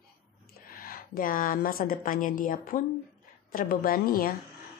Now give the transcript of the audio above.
Dan masa depannya dia pun terbebani ya.